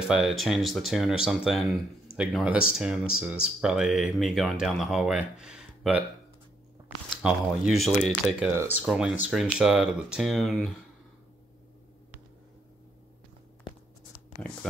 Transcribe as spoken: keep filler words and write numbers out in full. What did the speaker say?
If I change the tune or something, ignore this tune. This is probably me going down the hallway. But I'll usually take a scrolling screenshot of the tune like